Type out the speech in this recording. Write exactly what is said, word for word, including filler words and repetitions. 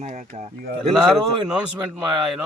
ಎಲ್ಲರೂ ಅನೌನ್ಸ್ಮೆಂಟ್ ಮಾ.